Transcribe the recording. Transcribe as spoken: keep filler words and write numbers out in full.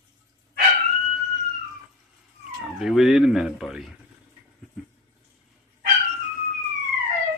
I'll be with you in a minute, buddy.